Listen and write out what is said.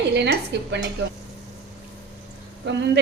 இல்லைன்னா ஸ்கிப் பண்ணிக்கோங்க. இப்போ முந்திரி.